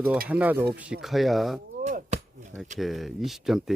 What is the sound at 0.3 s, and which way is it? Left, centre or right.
Speech, centre.